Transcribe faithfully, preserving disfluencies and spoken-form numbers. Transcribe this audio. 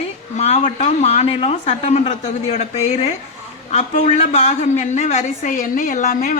மாவட்டம், மாநிலம், சட்டமன்ற தொகுதியோட பெயர், அப்போ உள்ள பாகம் என்ன, வரிசை என்ன எல்லாமே.